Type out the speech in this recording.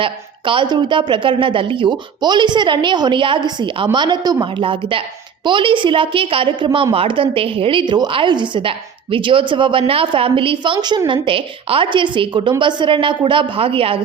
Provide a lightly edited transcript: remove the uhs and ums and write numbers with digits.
ಕಾಲ್ತುಳಿತ ಪ್ರಕರಣದಲ್ಲಿಯೂ ಪೊಲೀಸರನ್ನೇ ಹೊಣೆಯಾಗಿಸಿ ಅಮಾನತು ಮಾಡಲಾಗಿದೆ. ಪೊಲೀಸ್ ಇಲಾಖೆ ಕಾರ್ಯಕ್ರಮ ಮಾಡದಂತೆ ಹೇಳಿದ್ರೂ ಆಯೋಜಿಸಿದೆ. ವಿಜಯೋತ್ಸವವನ್ನ ಫ್ಯಾಮಿಲಿ ಫಂಕ್ಷನ್ನಂತೆ ಆಚರಿಸಿ ಕುಟುಂಬಸ್ಥರನ್ನ ಕೂಡ ಭಾಗಿಯಾಗಿಸಿದೆ.